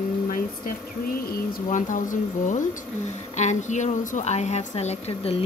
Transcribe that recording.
My step 3 is 1000 volt, and here also I have selected the